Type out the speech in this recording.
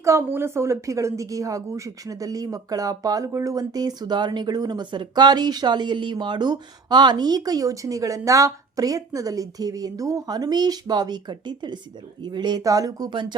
ಮೂಲ ಸೌಲಭ್ಯಗಳೊಂದಿಗೆ ಹಾಗೂ ಶಿಕ್ಷಣದಲ್ಲಿ ಮಕ್ಕಳ ಪಾಲ್ಗೊಳ್ಳುವಂತೆ ಸುಧಾರಣೆಗಳು ನಮ್ಮ ಸರ್ಕಾರಿ ಶಾಲೆಯಲ್ಲಿ ಮಾಡುವ ಅನೇಕ ಯೋಜನೆಗಳನ್ನ ಪ್ರಯತ್ನದಲ್ಲಿದ್ದೇವೆ ಎಂದು ಹನುಮೇಶ್ ಬಾವಿಕಟ್ಟಿ ತಿಳಿಸಿದರು. ಈ ವೇಳೆ ತಾಲೂಕು ಪಂಚಾಯತ್.